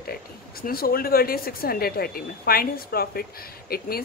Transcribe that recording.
उसने सोल्ड कर दिया 630 में। Find his profit, it means.